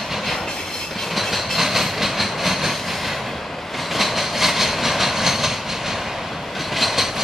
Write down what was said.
(no speech)